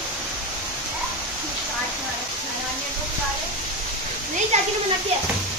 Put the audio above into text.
नहीं, चाची ने मना किया।